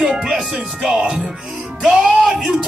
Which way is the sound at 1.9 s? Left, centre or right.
Centre.